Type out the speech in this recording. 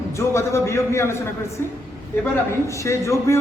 যোগ অথবা বিয়োগ নিয়ে আলোচনা করেছি। এবার আমি সেই যোগ বিয়োগ।